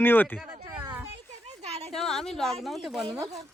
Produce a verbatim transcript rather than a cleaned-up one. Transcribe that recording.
होती. तेव्हा आम्ही लॉग नव्हते बनवत.